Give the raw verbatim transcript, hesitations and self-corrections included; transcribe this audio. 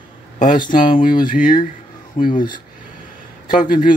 Last time we was here, we was talking to